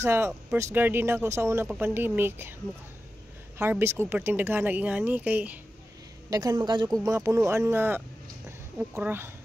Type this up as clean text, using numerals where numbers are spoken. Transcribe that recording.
Sa first garden nako sa una pag pandemic, harvest ko perting daghan ingani kay daghan man kadto kog mga punuan nga okra.